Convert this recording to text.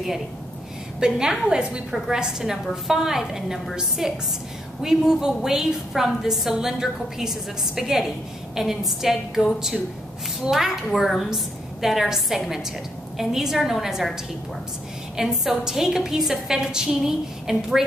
Spaghetti. But now as we progress to number 5 and number 6, we move away from the cylindrical pieces of spaghetti and instead go to flatworms that are segmented. And these are known as our tapeworms. And so take a piece of fettuccine and break